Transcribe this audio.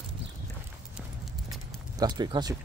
Cross street, cross street.